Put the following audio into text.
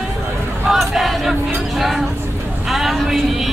A better future, and we need.